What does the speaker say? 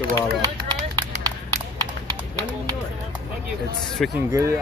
Kebab. It's freaking good.